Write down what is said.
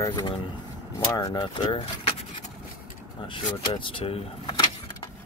Straggling wire nut there. Not sure what that's to.